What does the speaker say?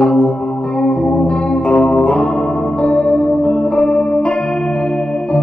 (no speech)